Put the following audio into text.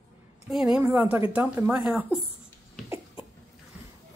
Man, Amazon took a dump in my house.